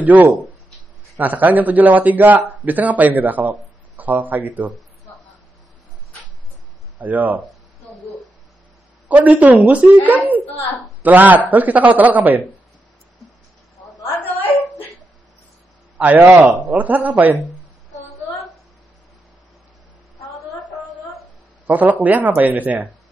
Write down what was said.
7. Nah, sekarang jam 7 lewat 3. Biasanya ngapain kita kalau kayak gitu? Ayo. Nunggu. Kok ditunggu sih kan? Telat. Telat. Terus kita kalau telat ngapain? Kalau telat ngapain? Ayo, kalau telat ngapain? Kalau telat. Kalau telat, kalau telat. Kalau telat kuliah ngapain biasanya?